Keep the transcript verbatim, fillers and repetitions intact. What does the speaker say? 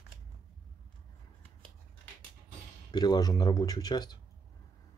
Перелажу на рабочую часть.